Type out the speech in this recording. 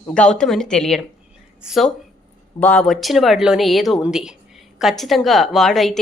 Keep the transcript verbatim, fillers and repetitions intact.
గౌతమ్ అని తెలియడం. సో వా వచ్చిన వాడిలోనే ఏదో ఉంది, ఖచ్చితంగా వాడైతే.